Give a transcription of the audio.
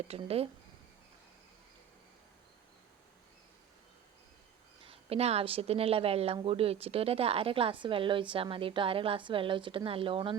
പിന്നെ ആവശ്യത്തിനുള്ള വെള്ളം കൂടി ഒഴിച്ചിട്ട് ഒരു അര ഗ്ലാസ് വെള്ളം ഒഴിച്ചാൽ മതി കേട്ടോ. അര ഗ്ലാസ് വെള്ളം ഒഴിച്ചിട്ട് നല്ലോണം.